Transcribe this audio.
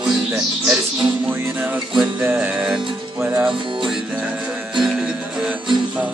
Ar smummuyen akk wallan, wa leɛfu llah.